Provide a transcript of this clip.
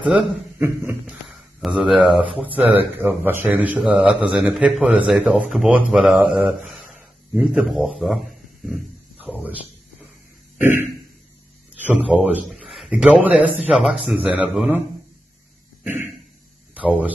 Also der Fruchtzer, wahrscheinlich hat er seine PayPal-Seite aufgebaut, weil er Miete braucht, wa? Hm, traurig. Schon traurig. Ich glaube, der ist nicht erwachsen in seiner Birne. Traurig.